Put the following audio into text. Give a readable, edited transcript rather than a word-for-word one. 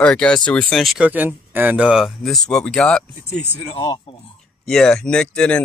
Alright guys, so we finished cooking, and this is what we got. It tasted awful. Yeah, Nick didn't.